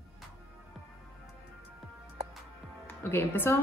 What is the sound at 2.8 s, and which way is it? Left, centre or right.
Music, centre.